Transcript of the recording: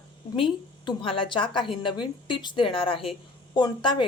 मी तुम्हाला ज्या काही नवीन टिप्स देणार आहे, कोणता वेळ.